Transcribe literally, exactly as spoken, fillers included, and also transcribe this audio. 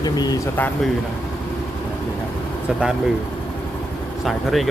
จะมีสตาร์ทมือนะ นี่ครับสตาร์ทมือ สายคันเร่ง.